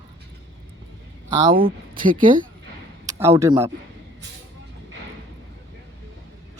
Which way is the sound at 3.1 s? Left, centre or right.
Centre.